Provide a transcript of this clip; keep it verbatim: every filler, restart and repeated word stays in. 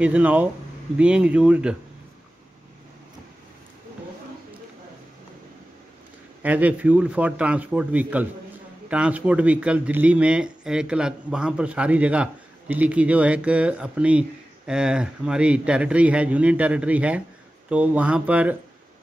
Is now being used as a fuel for transport vehicle. Transport vehicle Delhi में एक लाख वहाँ पर सारी जगह दिल्ली की जो एक अपनी आ, हमारी टेरिटरी है, यूनियन टेरिटरी है, तो वहाँ पर।